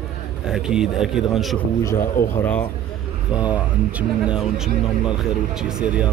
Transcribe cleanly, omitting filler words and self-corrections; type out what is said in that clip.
أكيد أكيد غنشوفوا وجهه أخرى، فنتمنى ونتمنى الله الخير والتيسير يا.